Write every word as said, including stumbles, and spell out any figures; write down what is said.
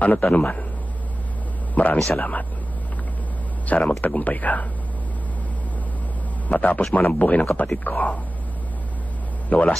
Ano't anuman, maraming salamat. Sana magtagumpay ka. Matapos man ang buhay ng kapatid ko, nawala.